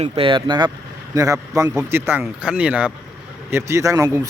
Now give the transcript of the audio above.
18นะครับเนี่ยครับวังผมติดตั้งคันนี้นะครับ FC ทั้งหนองกรุง